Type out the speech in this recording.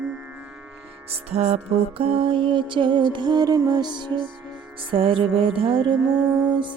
স্থাপকায় চ ধর্মস্য সর্বধর্ম।